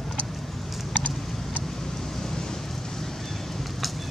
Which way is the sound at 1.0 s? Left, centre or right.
Left.